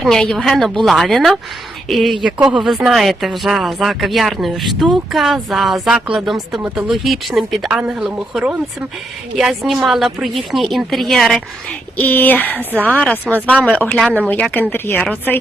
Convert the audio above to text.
Євгена Булавіна, якого ви знаєте вже за кав'ярною «Штука», за закладом стоматологічним під ангелом-охоронцем. Я знімала про їхні інтер'єри. І зараз ми з вами оглянемо, як інтер'єр оцей.